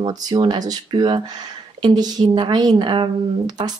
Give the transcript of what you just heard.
Emotionen, also spür in dich hinein, was